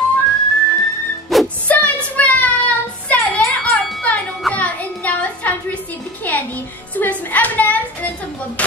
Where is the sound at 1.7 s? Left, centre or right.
Left.